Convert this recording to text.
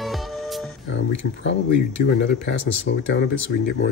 We can probably do another pass and slow it down a bit so we can get more.